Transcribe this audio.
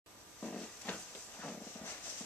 (no speech)